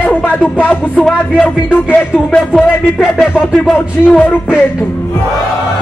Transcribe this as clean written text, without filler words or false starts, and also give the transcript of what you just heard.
Derrubar do palco, suave, eu vim do gueto. Meu flow MPB, volto igualzinho ouro preto.